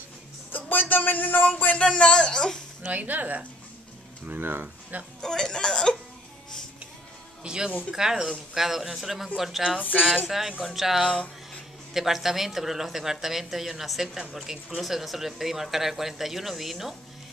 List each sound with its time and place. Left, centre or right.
0.5 s speech: left
1.8 s speech: centre
2.8 s speech: right
4.3 s speech: right
5.2 s speech: centre
7.4 s speech: centre
9.9 s speech: centre
10.2 s speech: centre